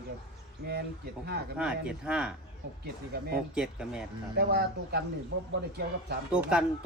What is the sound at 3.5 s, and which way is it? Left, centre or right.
Speech, centre.